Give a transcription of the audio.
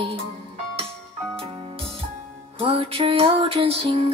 我只有真心。